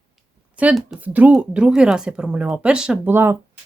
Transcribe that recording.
Це другий раз я промалювала. Перша була.